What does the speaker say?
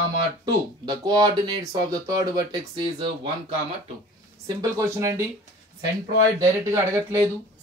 2. The coordinates of the third vertex is 1, 2. Simple question అండి. Centroid direct గా అడగట్లేదు.